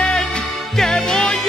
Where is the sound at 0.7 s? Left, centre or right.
Centre.